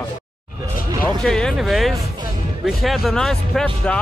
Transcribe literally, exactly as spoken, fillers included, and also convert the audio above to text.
Okay, anyways, we had a nice pet down.